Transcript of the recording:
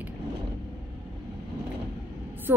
So.